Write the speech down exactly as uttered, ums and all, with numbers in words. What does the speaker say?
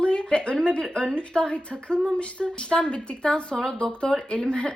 Ve önüme bir önlük dahi takılmamıştı. İşlem bittikten sonra doktor elime